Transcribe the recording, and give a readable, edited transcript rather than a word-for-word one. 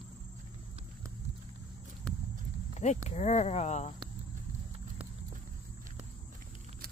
Good girl.